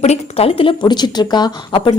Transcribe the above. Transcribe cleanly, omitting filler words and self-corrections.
இப்படி கழுத்துல புடிச்சிட்டு இருக்கா. அப்ப.